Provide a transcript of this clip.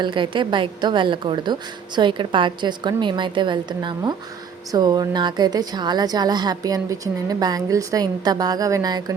అయితే బైక్తో వెళ్ళకూడదు. సో ఇక్కడ పార్క్ చేసుకొని మేమైతే వెళ్తున్నాము. సో నాకైతే చాలా చాలా హ్యాపీ అనిపించిందండి బ్యాంగిల్స్తో ఇంత బాగా వినాయకుడిని.